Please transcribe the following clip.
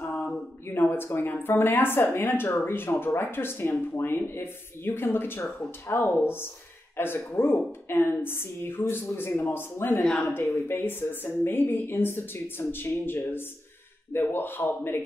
You know what's going on. From an asset manager or regional director standpoint, if you can look at your hotels as a group and see who's losing the most linen on a daily basis and maybe institute some changes that will help mitigate.